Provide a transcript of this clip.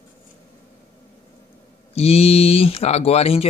E agora a gente